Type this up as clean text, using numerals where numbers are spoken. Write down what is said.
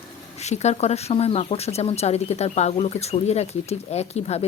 শিকার করার সময় মাকড়সা যেমন চারিদিকে তার পাগুলোকে ছড়িয়ে রাখে, ঠিক একইভাবে।